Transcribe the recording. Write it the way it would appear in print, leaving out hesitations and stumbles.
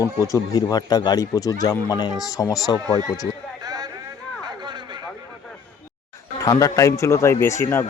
প্রচুর ভিড়ভাট্টা, গাড়ি প্রচুর জ্যাম, মানে সমস্যাও হয় প্রচুর। ঠান্ডার টাইম ছিল তাই বেশি না।